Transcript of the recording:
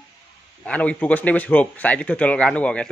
Anu Ibu Kusni wis hop, saiki dodol anu wong.